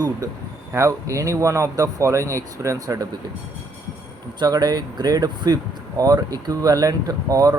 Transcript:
Have any one of the following experience certificate. तुमच्याकडे grade fifth or equivalent or.